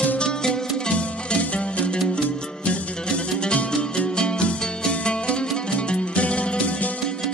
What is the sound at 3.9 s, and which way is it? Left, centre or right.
Music, left.